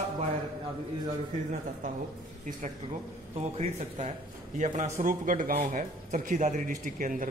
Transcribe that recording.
Buyer अगर खरीदना चाहता हो इस ट्रैक्टर को तो वो खरीद सकता है। ये अपना स्वरूपगढ़ गांव है, चरखी दादरी डिस्ट्रिक्ट के अंदर।